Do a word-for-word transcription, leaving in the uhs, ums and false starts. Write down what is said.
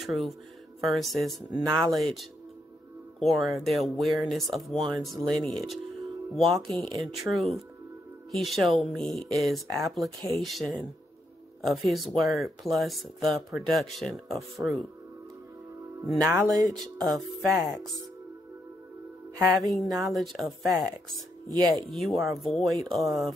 Truth versus knowledge or the awareness of one's lineage. Walking in truth, he showed me, is application of his word plus the production of fruit. Knowledge of facts, having knowledge of facts, yet you are void of